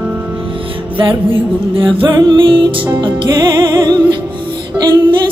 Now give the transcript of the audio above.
That we will never meet again in this.